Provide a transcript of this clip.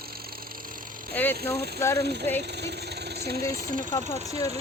Evet, nohutlarımızı ektik. Şimdi üstünü kapatıyoruz.